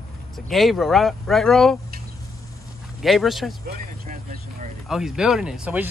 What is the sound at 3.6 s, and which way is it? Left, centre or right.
Vehicle, right.